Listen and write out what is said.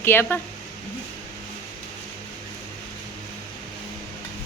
કે આપા.